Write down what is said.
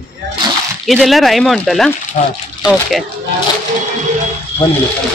ಇದೆಲ್ಲ ರೈಮೌಂಟ್ ಅಲ್ಲ? ಹಾಂ. Okay. 1 minute.